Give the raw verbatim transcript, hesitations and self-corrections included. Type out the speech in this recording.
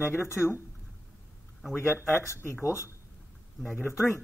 Negative two, and we get x equals negative three.